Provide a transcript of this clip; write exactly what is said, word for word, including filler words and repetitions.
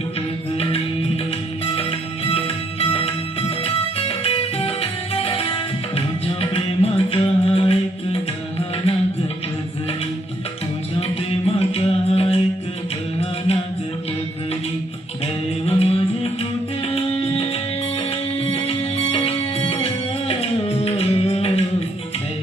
जरी. तुझ्या प्रेमाचा हा एक गहाणा गत जरी, तुझ्या प्रेमाचा हा एक गहाणा गत जरी, दैव माझे कुठे.